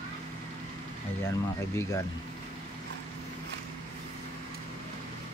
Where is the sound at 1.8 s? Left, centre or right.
Centre.